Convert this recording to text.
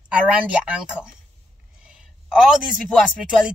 around their ankle. All these people are spiritually.